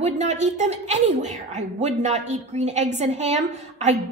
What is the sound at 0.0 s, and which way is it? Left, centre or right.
A woman's voice, right.